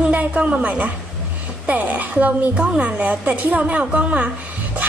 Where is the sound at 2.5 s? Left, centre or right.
Centre.